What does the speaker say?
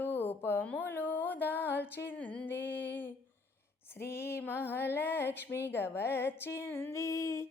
రూపములు దాల్చింది, శ్రీ మహాలక్ష్మిగా వచ్చింది.